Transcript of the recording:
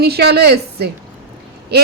ইনিশিয়ালও এসছে।